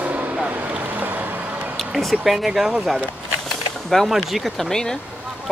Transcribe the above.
Esse pé negra rosada. Vai uma dica também, né?